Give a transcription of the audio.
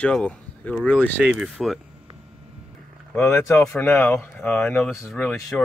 Shovel. It'll really save your foot. Well, that's all for now. I know this is really short.